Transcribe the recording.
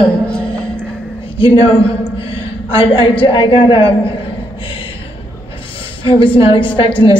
You know, I was not expecting this.